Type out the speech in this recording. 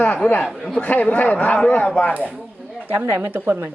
รู้น่ะมันเป็นใครเป็นใครถามดู จำได้ไหมทุกคนมัน